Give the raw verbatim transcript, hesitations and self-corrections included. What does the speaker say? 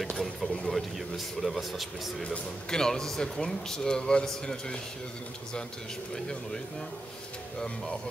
Der Grund, warum du heute hier bist, oder was versprichst du dir davon? Genau, das ist der Grund, weil es hier natürlich sind interessante Sprecher und Redner, ähm, auch